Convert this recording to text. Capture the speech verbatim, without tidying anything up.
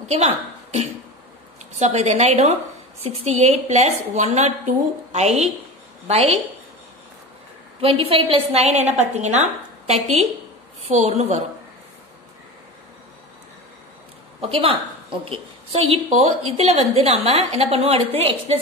ஓகேவா? ஸோ அப்போ இது என்ன ஆயிடும்? Sixty eight plus one nought two i by twenty five plus nine என்ன பார்த்தீங்கன்னா தேர்ட்டி ஃபோர்னு வரும். ஓகேவா? ஓகே. ஸோ இப்போ இதுல வந்து நாம என்ன பண்ணுவோம்? அடுத்து எக்ஸ் பிளஸ்.